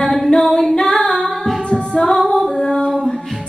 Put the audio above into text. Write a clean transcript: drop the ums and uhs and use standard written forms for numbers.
Never know enough, so low.